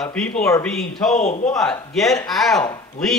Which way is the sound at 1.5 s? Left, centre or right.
Centre.